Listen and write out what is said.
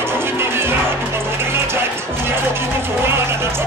We are working for one.